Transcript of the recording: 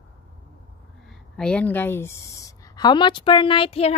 Ayan, guys. How much per night here?